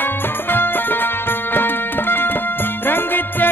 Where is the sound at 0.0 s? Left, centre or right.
Left.